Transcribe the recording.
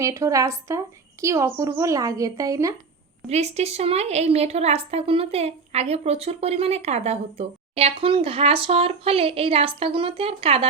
মেঠো রাস্তা কি অপূর্ব লাগে, তাই না? বৃষ্টির সময় এই মেঠো রাস্তাগুলোতে আগে প্রচুর পরিমাণে কাদা হতো, এখন ঘাস হওয়ার ফলে এই রাস্তাগুলোতে আর কাদা।